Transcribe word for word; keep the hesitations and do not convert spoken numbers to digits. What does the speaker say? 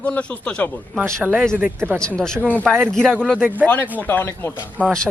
পরিপূর্ণ সুস্থ সবল। মাশাআল্লাহ, এই যে দেখতে পাচ্ছেন দর্শক, এবং পায়ের গিরাগুলো দেখবেন অনেক মোটা, অনেক মোটা। মাশাআল্লাহ।